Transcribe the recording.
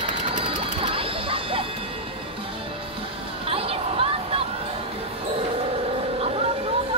サイズタック。アイエスバースト。アトラス。